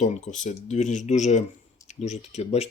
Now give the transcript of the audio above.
тонко все. Вірніше, дуже, дуже таке, от бачите.